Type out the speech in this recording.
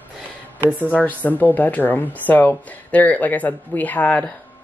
This is our simple bedroom. So there, like I said, we had